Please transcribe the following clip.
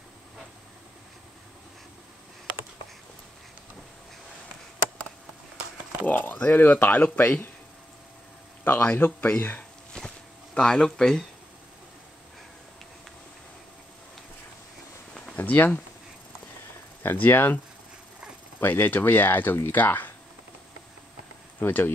哇！睇下呢個大碌髀，大碌髀啊，大碌髀！陳之欣，陳之欣，喂，你係做乜嘢啊？做瑜伽？你咪做瑜